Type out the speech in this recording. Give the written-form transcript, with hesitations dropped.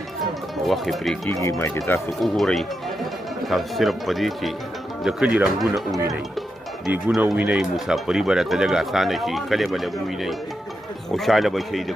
وخت یې پرې کېږي. ما چې تاسو وګورئ، تاسو صرف په دې چې د کلي رنګونه ووینئ، دیګونه ووینئ، مسافري به راته لږ اسانه شي، کلی به لږ ووینئ، خوشحاله به شئ. د.